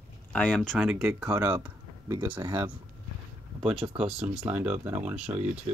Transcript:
I am trying to get caught up because I have a bunch of customs lined up that I want to show you too.